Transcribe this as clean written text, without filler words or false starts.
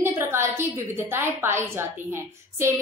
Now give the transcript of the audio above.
प्रकार की विविधताएं पाई जाती हैं।